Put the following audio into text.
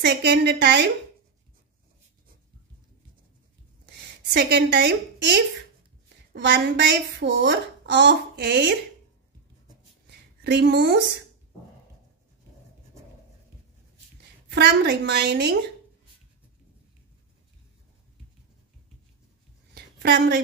Second time if 1/4 of air removes from remaining.